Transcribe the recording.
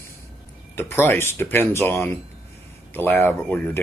The price depends on the lab or your